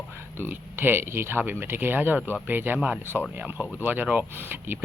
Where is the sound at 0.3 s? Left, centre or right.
Right.